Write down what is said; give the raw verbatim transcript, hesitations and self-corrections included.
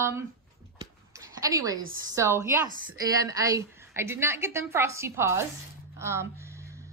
Um, anyways, so yes, and I, I did not get them Frosty Paws. Um,